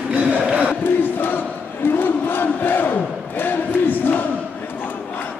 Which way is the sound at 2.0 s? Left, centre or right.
Left.